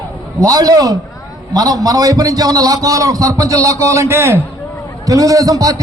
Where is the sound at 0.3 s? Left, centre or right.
Right.